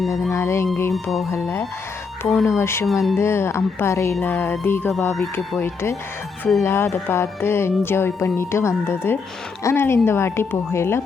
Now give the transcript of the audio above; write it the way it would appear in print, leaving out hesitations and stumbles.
இருந்ததுனால எங்கேயும் போகலை. போன வருஷம் வந்து அம்பாறையில் தீகவாவிக்கு போயிட்டு ஃபுல்லாக அதை பார்த்து என்ஜாய் பண்ணிட்டு வந்தது. அதனால் இந்த வாட்டி போகலை.